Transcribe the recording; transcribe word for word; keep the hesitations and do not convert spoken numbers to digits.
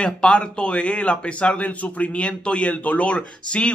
Aparto de Él a pesar del sufrimiento y el dolor. Sigo.